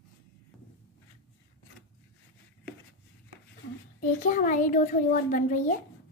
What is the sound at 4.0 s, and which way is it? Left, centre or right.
A child's voice, left.